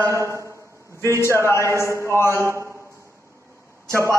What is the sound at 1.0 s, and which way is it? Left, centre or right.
A man's voice, left.